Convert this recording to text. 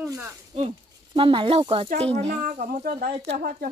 Mà lâu có tin. Nó có một chỗ đấy cho hoa cho.